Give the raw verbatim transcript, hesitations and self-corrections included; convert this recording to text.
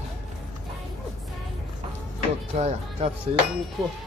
Do kraja, kad se izvuko.